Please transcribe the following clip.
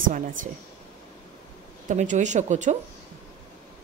છે. તમે જોઈ શકો છો.